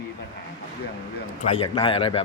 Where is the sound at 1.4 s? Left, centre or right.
Centre.